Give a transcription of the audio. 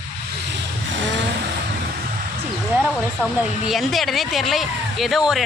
இது வேற ஒரே சவுண்டாக. இது எந்த இடனே தெரியல, ஏதோ ஒரு.